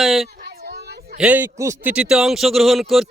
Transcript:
এই কুস্তিটিতে অংশগ্রহণ।